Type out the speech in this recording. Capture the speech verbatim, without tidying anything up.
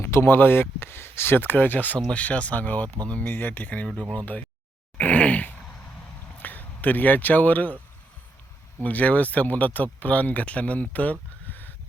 तुम्हाला एक शेतकऱ्याच्या समस्या सांगावात म्हणून मी या ठिकाणी व्हिडिओ बनवत आहे. तर याच्यावर ज्यावेळेस त्या मुलाचा प्राण घेतल्यानंतर.